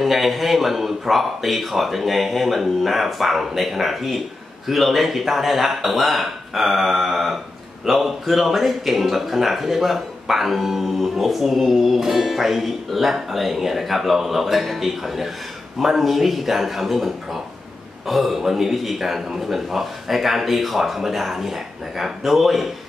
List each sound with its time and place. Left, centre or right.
0.0 s speech: centre